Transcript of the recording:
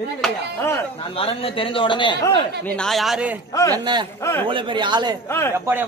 நான் வரேன்னு தெரிஞ்ச உடனே நீ நான் யாரு, என்ன, எவ்வளவு பெரிய ஆளு, எப்படி.